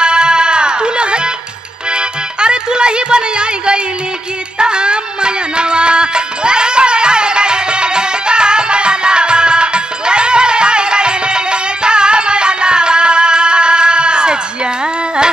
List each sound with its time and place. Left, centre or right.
0.0 s music: right